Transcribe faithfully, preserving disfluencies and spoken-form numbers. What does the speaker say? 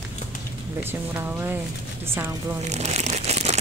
Golek sing murah wae, iki sangang puluh lima.